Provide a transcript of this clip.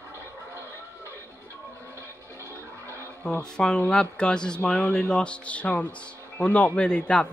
Oh, final lap, guys, is my only last chance. Well, not really that.